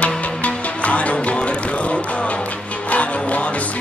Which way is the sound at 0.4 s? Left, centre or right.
Left.